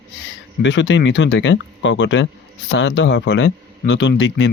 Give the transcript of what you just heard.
বৃহস্পতি মিথুন থেকে কর্কটে স্থানান্তর হওয়ার ফলে নতুন দিক।